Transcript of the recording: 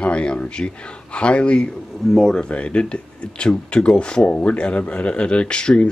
High energy, highly motivated to go forward at an extreme